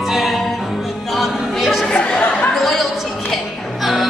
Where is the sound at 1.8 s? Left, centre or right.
Centre.